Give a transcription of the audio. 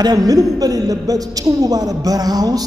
ታዲያ ምንም በሌለበት ጭው ባለ በረሃ ውስጥ።